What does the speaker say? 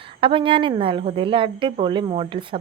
അപ്പോൾ ഞാൻ ഇന്ന് അൽഹുദയിൽ അടിപൊളി മോഡൽ.